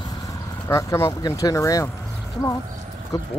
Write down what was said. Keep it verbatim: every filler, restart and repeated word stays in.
All right, come on, we can turn around. Come on. Good boy.